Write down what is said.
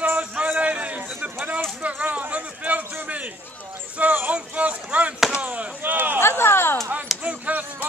Lords, my ladies, in the penultimate round on the field to meet Sir Ulfus Grandson and Lucas.